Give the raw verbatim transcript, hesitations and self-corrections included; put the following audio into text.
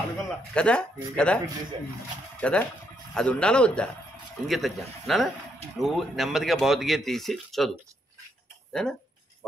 కదా కదా కదా. అది ఉండాలా వద్దా? ఇంగిత జ్ఞానం నానా. నువ్వు నెమ్మదిగా భగవద్గీత తీసి చదువు నానా.